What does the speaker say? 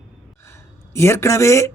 ஏற்கனவே.